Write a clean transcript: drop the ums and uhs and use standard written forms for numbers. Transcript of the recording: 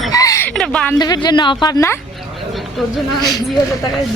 এটা বান্ধবীর জন্য অফার না? তোর জন্য আমি 2000 টাকায়।